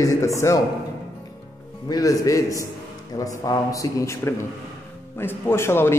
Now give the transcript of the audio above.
Hesitação, muitas das vezes elas falam o seguinte para mim: mas poxa, Lauri,